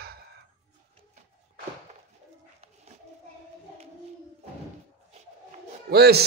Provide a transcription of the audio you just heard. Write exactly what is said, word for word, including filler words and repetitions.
Wes.